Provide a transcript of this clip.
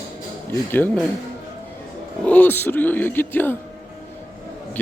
Ya gelme ya. O ısırıyor ya, git ya.